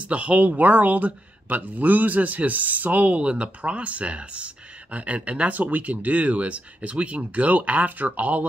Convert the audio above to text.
The whole world but loses his soul in the process? And that's what we can do is we can go after all